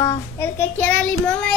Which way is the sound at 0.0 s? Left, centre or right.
Centre.